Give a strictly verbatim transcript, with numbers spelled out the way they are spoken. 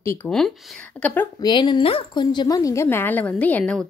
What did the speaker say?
ஒட்டிக்கும். அதுக்கப்புறம் வேணும்னா கொஞ்சமாக நீங்கள் மேலே வந்து எண்ணெய் ஊற்றி.